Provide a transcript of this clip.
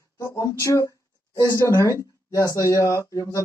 تہٕ یِم چھِ ایسڈن ہٕنٛدۍ، یہِ ہسا یہِ، یِم زَن۔